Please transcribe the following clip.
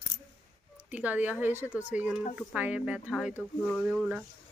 টিকা দেওয়া হয়েছে তো সেই জন্য একটু পায়ে ব্যথা, হয়তো ঘুমোবেও না।